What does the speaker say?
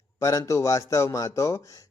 પરંતુ વાસ્તવમાં તો